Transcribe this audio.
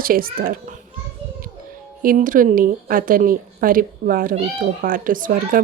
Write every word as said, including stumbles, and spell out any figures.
చేస్తారు. ఇంద్రుణ్ణి అతని పరివారంతో పాటు స్వర్గం.